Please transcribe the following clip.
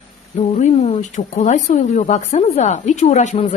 Doğruymuş. Çok kolay soyuluyor baksanıza. Hiç uğraşmanıza.